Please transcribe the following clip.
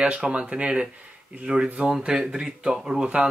Riesco a mantenere l'orizzonte dritto ruotando.